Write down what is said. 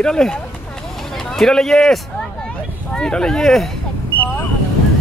Tírale. Tírale, Yes. Tírale, Yes.